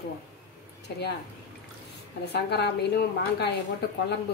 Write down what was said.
சரியா? அந்த சங்கரா மீனும் மாங்காயை போட்டு குழம்பு.